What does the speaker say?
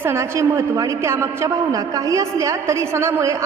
सणाचे महत्त्व आणि त्यामागच्या भावना काही असल्या तरी सणामुळे.